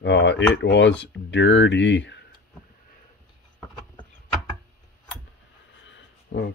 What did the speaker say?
It was dirty.